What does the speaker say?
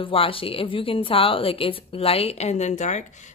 Washi. If you can tell, like it's light and then dark.